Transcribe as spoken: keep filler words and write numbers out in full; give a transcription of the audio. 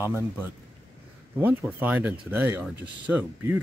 Common, but the ones we're finding today are just so beautiful.